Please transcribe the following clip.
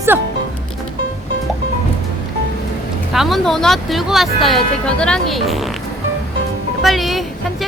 있어. 남은 도넛 들고 왔어요. 제 겨드랑이에 있어. 빨리 산책.